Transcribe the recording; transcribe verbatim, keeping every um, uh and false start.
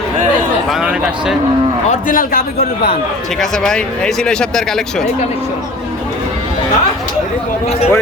বান অনেক আসছে। অরিজিনাল গাবি গরুর বান। ঠিক আছে ভাই, এই ছিল এই সপ্তাহের কালেকশন। এই কালেকশন।